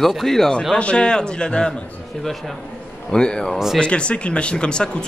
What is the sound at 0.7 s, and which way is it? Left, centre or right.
Speech, centre.